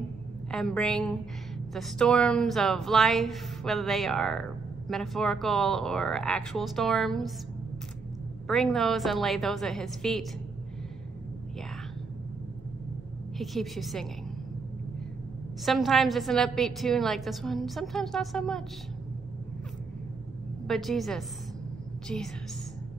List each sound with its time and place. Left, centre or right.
0.5 s a woman's voice: centre
8.5 s a woman's voice: centre
13.4 s a woman's voice: centre
15.6 s a woman's voice: centre
20.6 s a woman's voice: centre